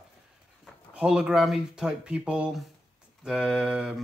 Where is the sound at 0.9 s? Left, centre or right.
Centre.